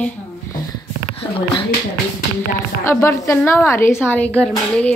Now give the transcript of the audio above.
और बर्तन ना हमारे सारे घर में ले गए।